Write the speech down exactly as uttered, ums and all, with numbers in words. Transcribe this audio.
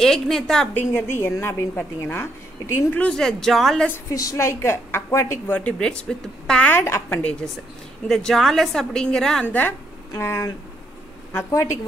ஏக்னேத்தா அப்படிங்கிறது என்ன அப்படின்னு பார்த்தீங்கன்னா, it includes a jawless fish like aquatic vertebrates with paired appendages. இந்த ஜாலஸ் அப்படிங்கிற அந்த அக்வாட்டிக்.